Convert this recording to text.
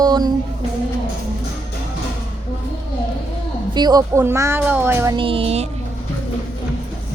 น feel อบอุ่นมากเลยวันนี้